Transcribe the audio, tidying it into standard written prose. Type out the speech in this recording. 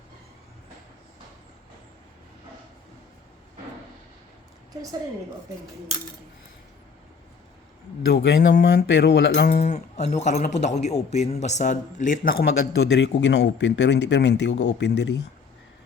Pero sa rin open kanina. Dugay naman, pero wala lang ano, karon na pud ako gi-open, basta late na ko mag-adto diri ko gina-open, pero hindi permente ko ga-open diri.